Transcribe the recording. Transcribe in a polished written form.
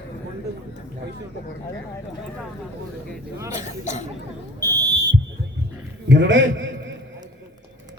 Get ready.